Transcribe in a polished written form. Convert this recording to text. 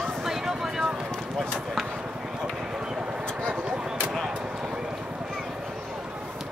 엄마 잃어버려.